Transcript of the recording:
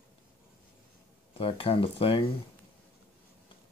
That kind of thing.